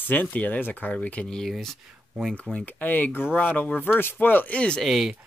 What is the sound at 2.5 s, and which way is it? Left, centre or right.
Speech, left.